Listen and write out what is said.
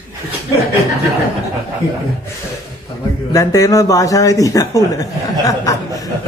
දැන් තේරෙනවද භාෂාවේ තියෙන අවුල?